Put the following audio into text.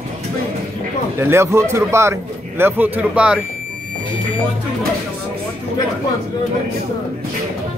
The left hook to the body. Left hook to the body. 1, 2, 1, 2,